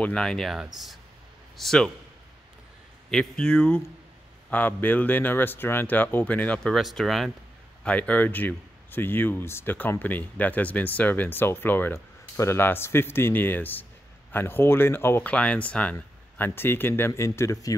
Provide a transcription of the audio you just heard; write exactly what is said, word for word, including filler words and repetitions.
Nine yards. So, if you are building a restaurant or opening up a restaurant, I urge you to use the company that has been serving South Florida for the last fifteen years and holding our clients' hand and taking them into the future.